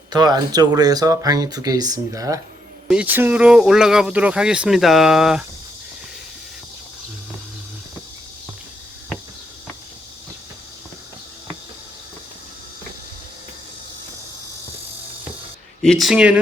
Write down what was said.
더 안쪽으로 해서 방이 두 개 있습니다. 2층으로 올라가 보도록 하겠습니다. 2층에는